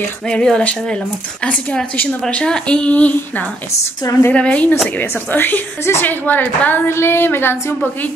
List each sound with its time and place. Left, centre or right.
0.3 s a woman's voice: centre
4.0 s a woman's voice: left
4.3 s a woman's voice: centre